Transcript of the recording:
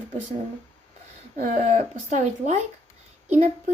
Підписаному. Поставить лайк і напишіть.